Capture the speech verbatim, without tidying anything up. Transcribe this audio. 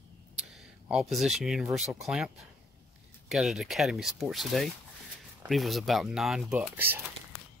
All position universal clamp. Got it at Academy Sports today. I believe it was about nine bucks.